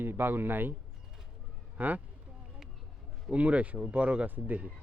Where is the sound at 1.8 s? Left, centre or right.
Right.